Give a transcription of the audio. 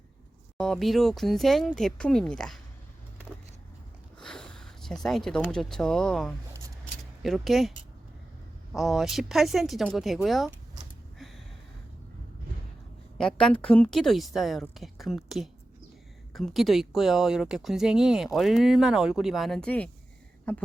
미루 군생 대품입니다. 제 사이즈 너무 좋죠. 이렇게 18cm 정도 되고요. 약간 금기도 있어요. 이렇게 금기도 있고요. 이렇게 군생이 얼마나 얼굴이 많은지 한번.